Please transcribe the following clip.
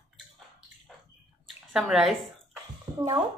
Some rice? No.